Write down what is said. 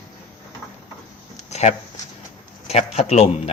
แคปพัดลมนะ